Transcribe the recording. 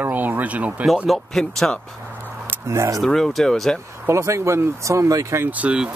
They're all original bits. Not pimped up. No. It's the real deal, is it? Well, I think when the time they came to